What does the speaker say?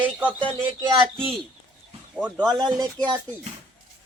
Helicopter लेके आती और डॉलर लेके आती।